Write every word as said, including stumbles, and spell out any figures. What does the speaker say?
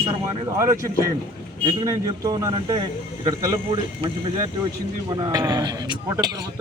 అవసరమా అనేది ఆలోచన చేయండి. ఎందుకు నేను చెప్తూ ఉన్నానంటే, ఇక్కడ తెల్లపూడి మంచి మెజారిటీ వచ్చింది మన కూటమి ప్రభుత్వం.